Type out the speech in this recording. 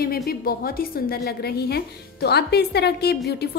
में भी बहुत ही सुंदर लग रही है। तो आप भी इस तरह के ब्यूटीफुल